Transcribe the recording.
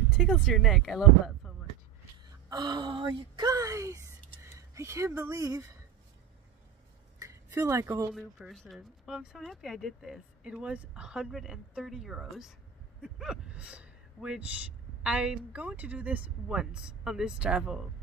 Tickles your neck. I love that so much. Oh, you guys, I can't believe. I feel like a whole new person. Well, I'm so happy I did this. It was 130 euros, which I'm going to do this once on this travel.